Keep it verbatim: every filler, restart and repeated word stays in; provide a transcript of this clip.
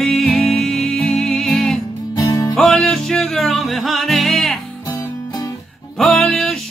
Pour a little sugar on me, honey. Pour a little